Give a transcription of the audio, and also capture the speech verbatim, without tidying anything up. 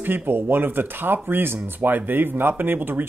People, one of the top reasons why they've not been able to reach